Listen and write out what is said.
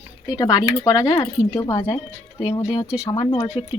তো এটা বাড়িও করা যায় আর কিনতেও পাওয়া যায়। তো এর মধ্যে হচ্ছে সামান্য অল্প একটু।